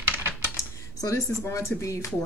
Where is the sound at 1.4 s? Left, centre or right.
Left.